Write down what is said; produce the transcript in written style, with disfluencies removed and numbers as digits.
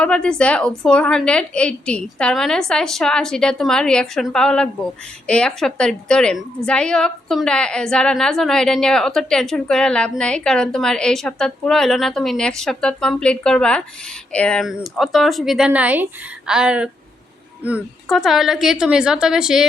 করবার দিছে 480, তার মানে 480টা তোমার রিয়াকশন পাওয়া লাগবো এই এক সপ্তাহের ভিতরে। যাই হোক, তোমরা যারা না জানো এটা নিয়ে অত টেনশন করে লাভ নাই, কারণ তোমার এই সপ্তাহ পুরো হলো না, তুমি নেক্সট সপ্তাহ কমপ্লিট করবা, অত অসুবিধা নাই। আর কথা হলো কি, তুমি যত বেশি।